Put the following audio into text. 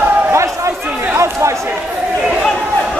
Weich aus, Junge, ausweichen!